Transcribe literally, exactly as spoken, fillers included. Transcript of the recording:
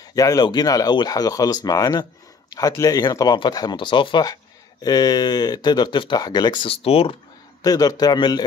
يعني لو جينا على أول حاجة خالص معانا هتلاقي هنا طبعا فتح المتصفح، آه تقدر تفتح Galaxy Store، تقدر تعمل.